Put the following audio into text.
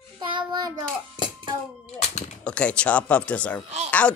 That one over. Okay, chop up this herb. Out.